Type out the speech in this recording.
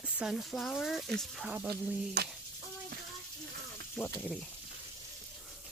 Sunflower is probably... Oh my gosh, Mom. What, baby?